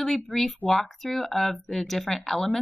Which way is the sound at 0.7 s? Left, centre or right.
Centre.